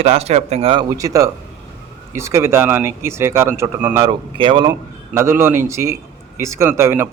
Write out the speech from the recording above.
రాష్ట్ర వ్యాప్తంగా ఉచిత ఇసుక విధానానికి శ్రీకారం చుట్టనున్నారు. కేవలం నదుల్లో నుంచి ఇసుకను తవ్వినప్పుడు.